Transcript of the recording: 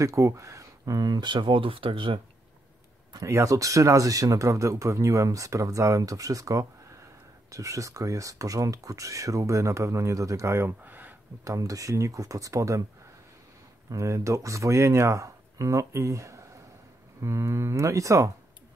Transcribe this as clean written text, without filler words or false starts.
Styku przewodów, także ja to 3 razy się naprawdę upewniłem, sprawdzałem to wszystko, czy wszystko jest w porządku, czy śruby na pewno nie dotykają tam do silników pod spodem, do uzwojenia. No i co?